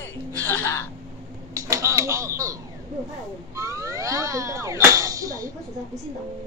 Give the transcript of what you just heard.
你有话要问你，你有回到本就把灵魂锁在湖心岛。